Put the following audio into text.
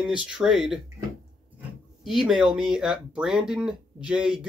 In this trade, email me at brandonjgoose.